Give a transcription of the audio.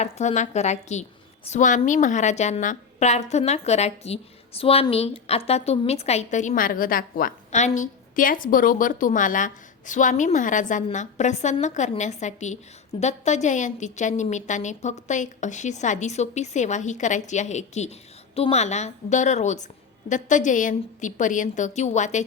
प्रार्थना करा की स्वामी महाराजांना प्रार्थना करा की स्वामी, आता तुम्हीच काहीतरी मार्ग दाखवा. आणि त्याचबरोबर तुम्हाला स्वामी महाराजांना प्रसन्न करण्यासाठी दत्त जयंतीच्या निमित्ताने फक्त एक अशी साधी सोपी सेवाही करायची आहे की तुम्हाला दररोज दत्त जयंतीपर्यंत किंवा.